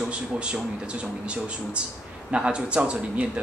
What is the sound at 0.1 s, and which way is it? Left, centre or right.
Speech, centre.